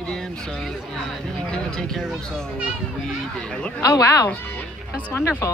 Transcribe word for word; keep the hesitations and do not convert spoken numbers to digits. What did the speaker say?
Him, so and he couldn't take care of him, so we did. Oh, wow. That's wonderful.